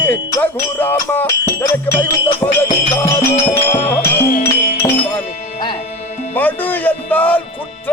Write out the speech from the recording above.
ரகுராமா எனக்கு வைகுந்த பதவி தாரோ. சுவாமி, மடு என்றால் குற்றம்.